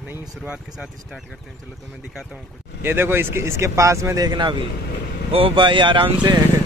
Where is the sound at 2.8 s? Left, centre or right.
Centre.